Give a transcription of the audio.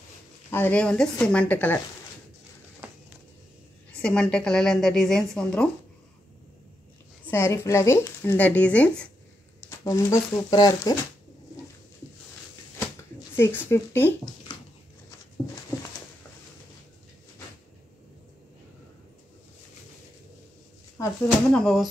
அதிலே வந்து cement colour, cement கலரில் இந்த டிசைன்ஸ் வந்துடும். சாரீ ஃபுல்லாகவே இந்த டிசைன்ஸ் ரொம்ப சூப்பராக இருக்குது. 650. அடுத்தது வந்து நம்ம